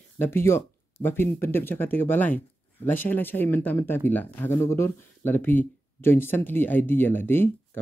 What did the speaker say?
Da phi ïoh ba phin pyndep sha kata kaba lai, lashai lashai mynta mynta phi lah. Ha kano ka dur, lada phi join san tylli ID ïa lade.